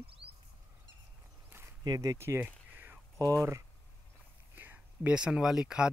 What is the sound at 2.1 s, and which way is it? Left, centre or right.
Speech, right.